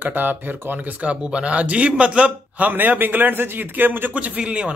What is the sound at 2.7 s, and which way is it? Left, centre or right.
Speech, right.